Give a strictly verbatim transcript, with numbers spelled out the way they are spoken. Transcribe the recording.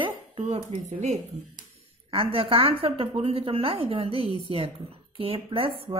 Two அப்படின்னு சொல்லி இருக்கும். அந்த கான்செப்டை புரிஞ்சிட்டோம்னா இது வந்து ஈஸியாக இருக்கும். K plus.